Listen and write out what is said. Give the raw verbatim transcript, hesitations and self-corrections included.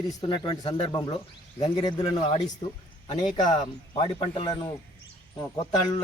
ఇస్తున్నటువంటి సందర్భంలో గంగిరెద్దులను ఆడిస్తూ అనేక పాడి పంటలను కొత్త.